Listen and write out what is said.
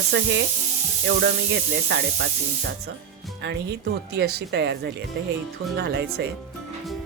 असं हे एवढं मी घेतलं आहे 5.5 इंचाचं आणि ही धोती अशी तयार झाली आहे. तर हे इथून घालायचं आहे.